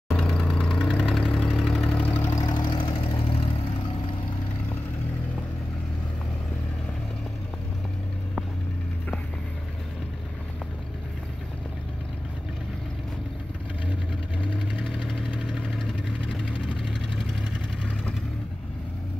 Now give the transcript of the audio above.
(no speech)